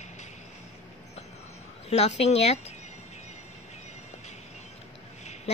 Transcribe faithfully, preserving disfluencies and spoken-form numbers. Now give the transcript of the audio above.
Nothing yet.